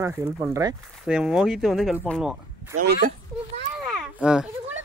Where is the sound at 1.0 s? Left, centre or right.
Centre.